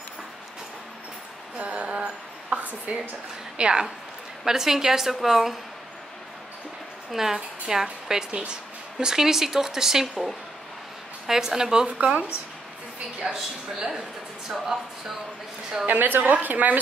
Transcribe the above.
48. Ja, maar dat vind ik juist ook wel... Nou, ja, ik weet het niet. Misschien is die toch te simpel. Hij heeft aan de bovenkant. Dit vind ik juist super leuk, dat het zo achter, zo een beetje zo... Ja, met een rokje. Maar